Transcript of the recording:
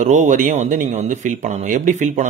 Row வரையும் வந்து நீங்கள் வந்து ஃபில் பண்ணணும். எப்படி ஃபில் பண்ணணும்?